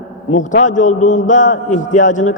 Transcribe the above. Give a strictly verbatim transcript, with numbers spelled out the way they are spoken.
muhtaç olduğunda ihtiyacını